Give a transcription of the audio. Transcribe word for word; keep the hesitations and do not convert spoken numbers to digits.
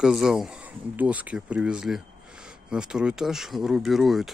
Сказал, доски привезли на второй этаж, рубероид.